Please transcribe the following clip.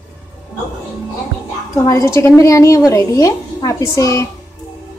तो हमारी जो चिकन बिरयानी है वो रेडी है। आप इसे।